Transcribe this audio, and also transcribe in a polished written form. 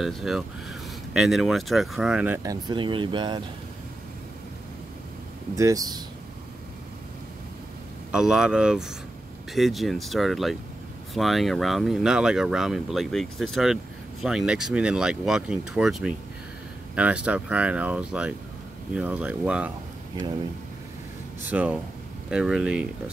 As hell. And then when I started crying and feeling really bad, a lot of pigeons started like flying around me. Not like around me, but like they started flying next to me and then like walking towards me. And I stopped crying. I was like, you know, I was like, wow, you know what I mean? So it really,